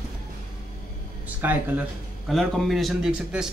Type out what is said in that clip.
Sky colour, colour combination देख सकते हैं।